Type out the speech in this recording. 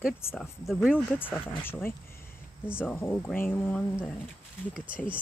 Good stuff. The real good stuff, actually. This is a whole grain one that you could taste.